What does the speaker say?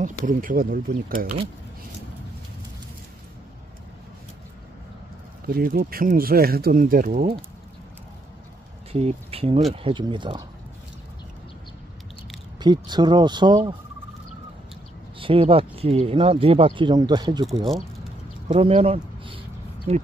부름켜가 넓으니까요. 그리고 평소에 하던 대로 디핑을 해줍니다. 비틀어서 세 바퀴나 네 바퀴 정도 해주고요. 그러면은 이